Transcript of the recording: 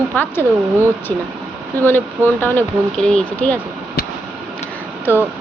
পাচ্ছে তো ঘুমোচ্ছি না, শুধু মানে ফোনটা মানে ঘুম কেড়ে নিয়েছে, ঠিক আছে। তো।